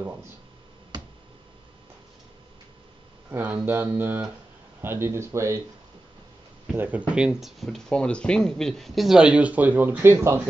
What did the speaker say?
Ones. And then I did this way that I could print for the form of the string. This is very useful if you want to print something.